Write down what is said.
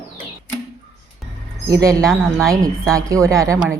ഇതെല്ലാം നന്നായി മിക്സാക്കി ഒരു അരമണിക്കൂർ.